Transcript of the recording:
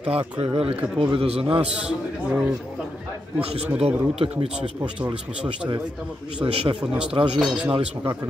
Tako je, velika pobjeda za nas. Ušli smo dobro u utakmicu, ispoštovali smo sve što je šef od nas tražio, znali smo kako.